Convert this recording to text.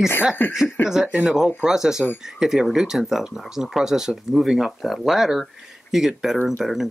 Exactly. Because in the whole process of, if you ever do 10,000 hours, in the process of moving up that ladder, you get better and better and